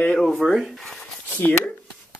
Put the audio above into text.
Over here.